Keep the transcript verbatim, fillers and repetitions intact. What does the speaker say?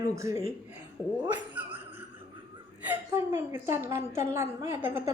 ลูกเขยโอ้ย ทางนั้นก็จันลั่นจันลั่นมาแต่ว่า